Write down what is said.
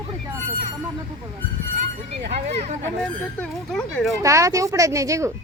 તારાથી ઉપડે જ નહીં જીગુ.